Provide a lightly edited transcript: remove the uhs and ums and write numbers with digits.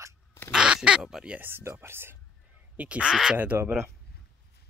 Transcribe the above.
Jesi dobar, jesi, dobar si. I kisica je dobra.